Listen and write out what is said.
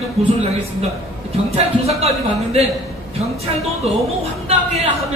고소를 당했습니다. 경찰 조사까지 받는데 경찰도 너무 황당해하면서.